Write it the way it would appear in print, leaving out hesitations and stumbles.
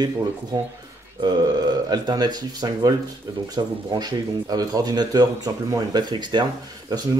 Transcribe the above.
Pour le courant alternatif 5 volts, donc ça vous le branchez donc à votre ordinateur ou tout simplement à une batterie externe. Personnellement,